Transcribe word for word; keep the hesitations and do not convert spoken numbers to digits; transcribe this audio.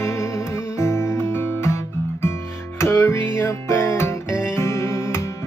Hurry up and end.